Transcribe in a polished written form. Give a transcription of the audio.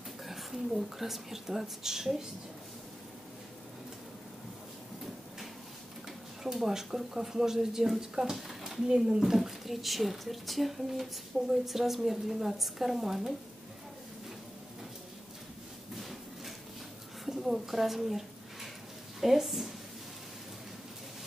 Такая футболка, размер 26. Рубашка, рукав можно сделать как длинным, так и в 3 четверти. Имеется пуговица, размер 12 с карманом. Футболка размер S.